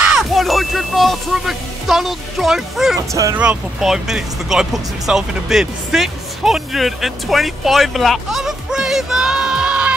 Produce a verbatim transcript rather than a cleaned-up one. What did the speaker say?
one hundred miles from a McDonald's drive-through. I turn around for five minutes, the guy puts himself in a bin. six hundred and twenty-five laps. I'm a free man!